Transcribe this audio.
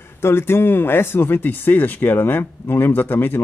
Então ele tem um S96, acho que era, né? Não lembro exatamente.